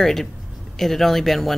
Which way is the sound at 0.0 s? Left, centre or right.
Centre.